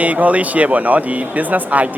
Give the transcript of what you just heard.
College ရဲ့ပေါ့နော်ဒီ business IT.